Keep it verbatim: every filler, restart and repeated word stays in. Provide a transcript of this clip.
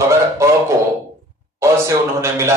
अगर अ को अ से उन्होंने मिला।